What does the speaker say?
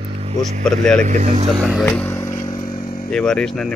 उस परले वाले खेत में चलेंगे भाई। ये बार इसने।